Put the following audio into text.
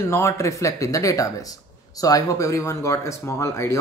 Not reflect in the database. So I hope everyone got a small idea.